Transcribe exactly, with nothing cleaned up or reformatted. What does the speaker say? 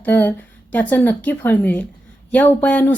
तर त्याचं नक्की फळ मिळेल. या उपायानुसार.